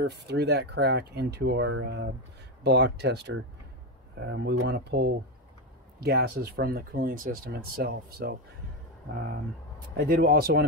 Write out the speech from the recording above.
Through that crack into our block tester. We want to pull gases from the cooling system itself. So I did also want to